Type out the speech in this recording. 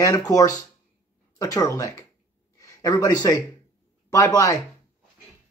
And of course, a turtleneck. Everybody say, bye-bye.